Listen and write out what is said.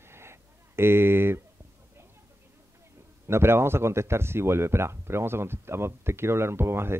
No, pero vamos a contestar si vuelve, pero vamos a contestar, te quiero hablar un poco más de.